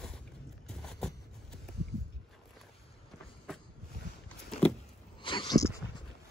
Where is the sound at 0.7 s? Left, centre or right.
Centre.